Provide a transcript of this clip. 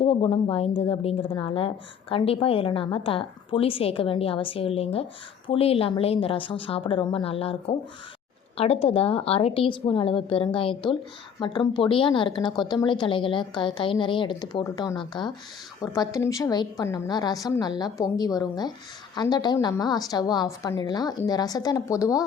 குணம் வாய்ந்தது அப்படிங்கிறதுனால கண்டிப்பாக இதில் நாம் புளி சேர்க்க வேண்டிய அவசியம் இல்லைங்க. புளி இல்லாமலே இந்த ரசம் சாப்பிட ரொம்ப நல்லாயிருக்கும். அடுத்ததாக அரை டீஸ்பூன் அளவு பெருங்காயத்தூள் மற்றும் பொடியாக நறுக்கின கொத்தமல்லி தழைகளை கை நிறைய எடுத்து போட்டுட்டோம்னாக்கா ஒரு 10 நிமிஷம் வெயிட் பண்ணோம்னா ரசம் நல்லா பொங்கி வருங்க. அந்த டைம் நம்ம ஸ்டவ்வை ஆஃப் பண்ணிடலாம். இந்த ரசத்தை நான் பொதுவாக.